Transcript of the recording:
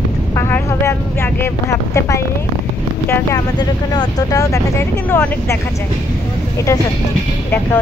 পাহাড় হবে আমি আগে ভাবতে পারিনি, কেন কি আমাদের ওখানে অতটাও দেখা যায় না, কিন্তু অনেক দেখা যায়, এটা সত্যি। দেখা।